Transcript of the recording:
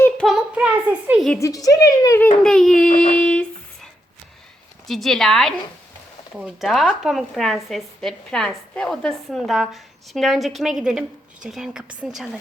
Pamuk Prenses ve Yedi Cücelerin evindeyiz. Cüceler burada, Pamuk Prenses de Prens de odasında. Şimdi önce kime gidelim? Cücelerin kapısını çalalım.